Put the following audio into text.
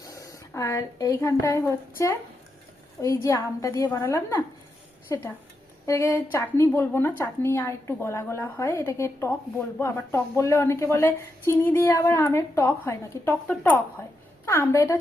আর এইখানটায় হচ্ছে ওই যে আমটা দিয়ে বানালাম না, সেটা। এটাকে চাটনি বলবো না, চাটনি আর একটু গলা গলা হয়, এটাকে টক বলবো। আবার টক বললে অনেকে বলে চিনি দিয়ে আবার আমের টক হয় নাকি, টক তো টক হয়, আমরা এটা।